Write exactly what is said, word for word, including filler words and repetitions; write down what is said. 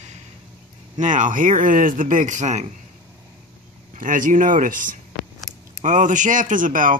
Now, here is the big thing. As you notice, well, the shaft is about